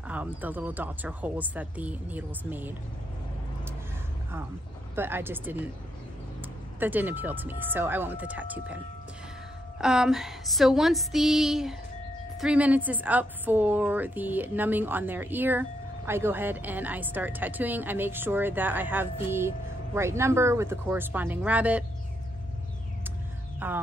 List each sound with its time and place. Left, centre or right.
0.1 s speech: centre
4.9 s speech: centre
6.8 s speech: centre
9.8 s speech: centre
23.6 s music: centre